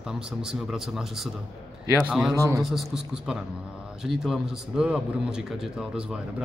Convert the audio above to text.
Tam se musím obracet na ŘSD. Ale mám Jasně, rozumím. zase schůzku s panem ředitelem ŘSD a budu mu říkat, že ta odezva je dobrá.